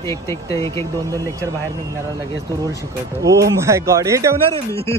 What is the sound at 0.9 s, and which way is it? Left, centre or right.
Speech, centre.